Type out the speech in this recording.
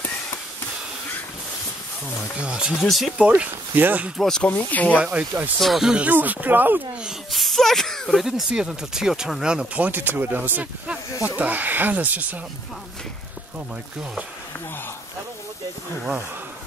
Oh my God. Did you see, Paul? Yeah. It was coming. Oh, I saw it. Huge cloud. Fuck! But I didn't see it until Tio turned around and pointed to it, and I was like, what the hell has just happened? Oh my God. Wow. Oh wow.